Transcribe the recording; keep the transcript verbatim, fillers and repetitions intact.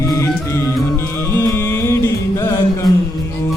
ಪ್ರೀತಿಯು ನೀಡಿದ ಕಣ್ಣು.